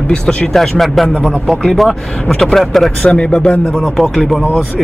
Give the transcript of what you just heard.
Biztosítás, mert benne van a pakliban. Most a prepperek szemébe benne van a pakliban az.